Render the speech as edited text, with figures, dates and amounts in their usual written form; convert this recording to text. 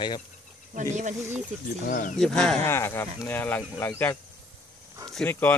ครับ วันนี้วันที่24 25 ครับเนี่ยหลังจาก นี่ก่อน